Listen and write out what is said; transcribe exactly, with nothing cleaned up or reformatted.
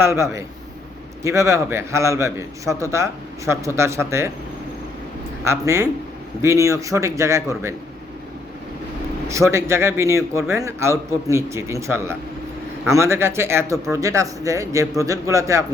হালালভাবে। কীভাবে হবে? হালালভাবে, সততা স্বচ্ছতার সাথে আপনি বিনিয়োগ সঠিক জায়গায় করবেন, সঠিক জায়গায় বিনিয়োগ করবেন, আউটপুট নিশ্চিত ইনশাল্লাহ। আমাদের কাছে এত প্রজেক্ট আছে যে, যে প্রজেক্টগুলোতে আপনি।